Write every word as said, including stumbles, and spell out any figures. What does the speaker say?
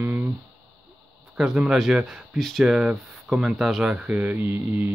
W każdym razie piszcie w komentarzach i, i